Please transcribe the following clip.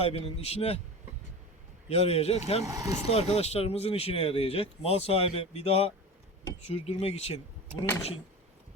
Sahibinin işine yarayacak hem usta arkadaşlarımızın işine yarayacak. Mal sahibi bir daha sürdürmek için bunun için.